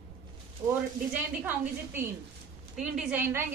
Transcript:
और डिजाइन दिखाऊंगी जी तीन, तीन डिजाइन रहेंगे।